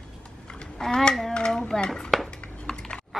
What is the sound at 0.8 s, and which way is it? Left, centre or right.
A child's voice, centre.